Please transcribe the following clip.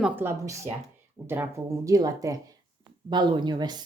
Клабуся у драповому діла те балоньове.